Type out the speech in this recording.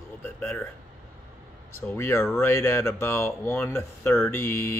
A little bit better. So we are right at about 130.